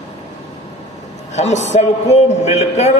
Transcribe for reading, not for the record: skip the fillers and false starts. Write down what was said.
हम सबको मिलकर।